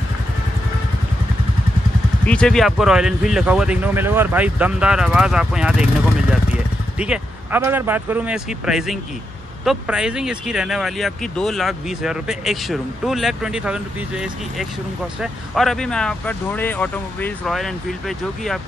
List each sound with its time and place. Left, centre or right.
2.2 s speech: centre